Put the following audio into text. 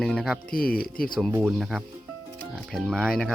หนึ่งนะครับที่สมบูรณ์นะครับ แผ่นไม้นะครับ